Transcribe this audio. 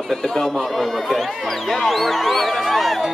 At the Belmont Room, okay?